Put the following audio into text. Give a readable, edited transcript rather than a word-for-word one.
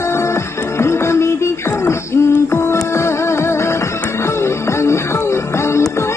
你踮你伫透心肝，风送风送。